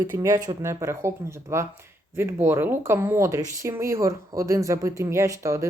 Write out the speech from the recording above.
М'яч, одне перехоплення та 2 відбори. Лука Модріч, 7 ігор, 1 забитий м'яч та 1